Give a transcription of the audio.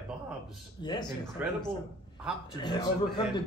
Bob's incredible optimism. Overcome the